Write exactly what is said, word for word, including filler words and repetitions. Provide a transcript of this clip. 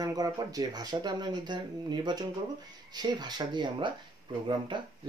করার পর যে ভাষাটা আমরা নির্ধারণ নির্বাচন করব সেই ভাষা দিয়ে আমরা প্রোগ্রামটা।